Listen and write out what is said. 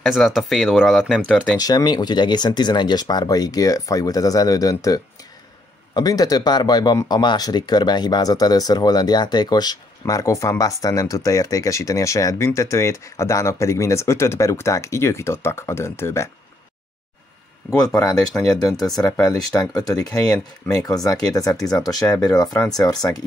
Ez alatt a fél óra alatt nem történt semmi, úgyhogy egészen 11-es párbajig fajult ez az elődöntő. A büntető párbajban a második körben hibázott először holland játékos, Marco van Basten nem tudta értékesíteni a saját büntetőjét, a dánok pedig mindez ötöt berúgták, így ők jutottak a döntőbe. Gólparád és negyed döntő szerepel listánk 5. helyén, méghozzá 2016-os EB-ről a Franciaország.